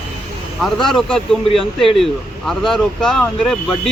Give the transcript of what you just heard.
ಅರ್ಧ ರೊಕ್ಕ ತುಂಬ್ರಿ ಅಂತ ಹೇಳಿದರು. ಅರ್ಧ ರೊಕ್ಕ ಅಂದರೆ ಬಡ್ಡಿ.